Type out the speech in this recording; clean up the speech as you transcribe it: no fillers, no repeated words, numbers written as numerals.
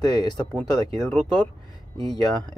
Esta punta de aquí del rotor y ya.